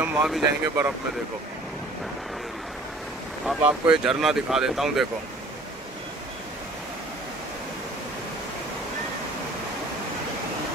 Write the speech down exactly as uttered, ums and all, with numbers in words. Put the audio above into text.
हम वहाँ भी जाएंगे बर्फ में। देखो अब आपको ये झरना दिखा देता हूँ, देखो।